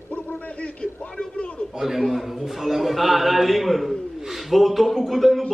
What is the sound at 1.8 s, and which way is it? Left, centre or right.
A man's voice, centre.